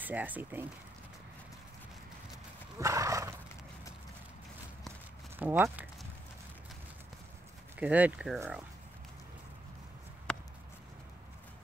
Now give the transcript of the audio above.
Sassy thing. Walk. Good girl.